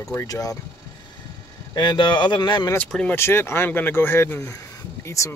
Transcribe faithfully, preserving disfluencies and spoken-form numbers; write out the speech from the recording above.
A great job. And uh, other than that, man, that's pretty much it. I'm gonna go ahead and eat some.